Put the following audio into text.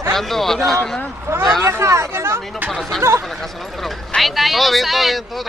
Esperando a camino para Los Ángeles, para la casa, ¿no? Pero todo Ahí está, ya lo saben. bien, todo bien, todo.